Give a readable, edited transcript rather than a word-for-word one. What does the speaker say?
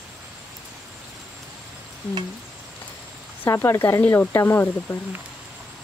சாப்பாடு கரண்டியில் ஒட்டாமல் வருது பாருங்கள்.